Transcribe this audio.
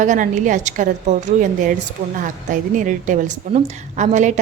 ಇವಾಗ ನಾನಿಲ್ಲಿ ಅಚ್ಕರದ ಪೌಡ್ರು ಒಂದು 2 ಸ್ಪೂನ್ನ ಹಾಕ್ತಾಯಿದ್ದೀನಿ, 2 ಟೇಬಲ್ ಸ್ಪೂನು. ಆಮೇಲೆ.